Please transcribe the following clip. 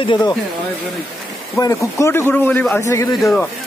Etia toh. Upai nai, ghor te kuribo koile alsi lage toh etia toh.